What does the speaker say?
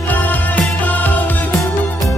Flying over you.